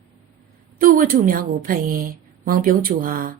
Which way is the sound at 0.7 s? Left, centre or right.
Right.